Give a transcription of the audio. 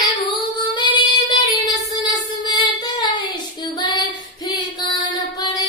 महबूब मेरी, मेरी नस नस में तेरा इश्क बहे, फीका न पड़े।